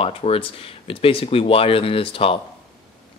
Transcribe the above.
Watch, where it's basically wider than it is tall.